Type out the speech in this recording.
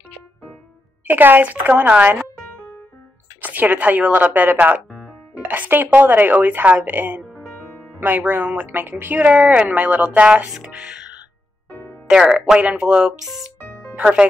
Hey guys, what's going on? Just here to tell you a little bit about a staple that I always have in my room with my computer and my little desk. They're white envelopes, perfect.